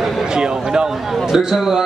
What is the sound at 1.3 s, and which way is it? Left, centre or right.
Speech, centre.